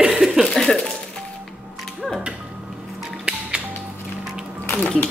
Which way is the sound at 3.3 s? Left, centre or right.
Right.